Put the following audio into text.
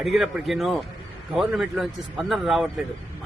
అడిగినప్పటికీను గవర్నమెంట్లో నుంచి స్పందన రావట్లేదు.